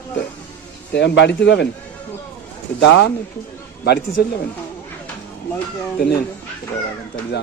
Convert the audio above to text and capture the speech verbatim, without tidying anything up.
তো এখন বাড়িতে যাবেন? তো দাঁড়ান একটু, বাড়িতে চলে যাবেন? তো নেন, তাহলে যান।